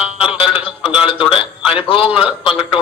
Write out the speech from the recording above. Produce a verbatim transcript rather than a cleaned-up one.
ആൾക്കാരുടെ പങ്കാളിത്തത്തോടെ അനുഭവങ്ങൾ പങ്കിട്ടുകൊണ്ട്.